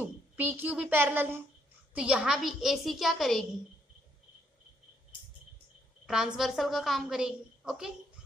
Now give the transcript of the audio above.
PQ भी parallel है, तो यहाँ भी AC क्या करेगी, ट्रांसवर्सल का काम करेगी, ओके।